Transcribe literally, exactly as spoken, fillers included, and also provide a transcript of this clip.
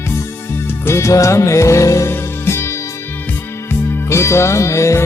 ကိုသွားမယ်ကိုသွားမယ်။